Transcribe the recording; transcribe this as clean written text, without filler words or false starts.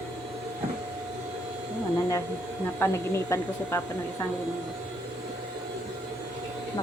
Napanaginipan ko si Papa ng isang linggo.